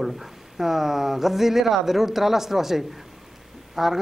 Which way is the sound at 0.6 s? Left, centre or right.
Centre.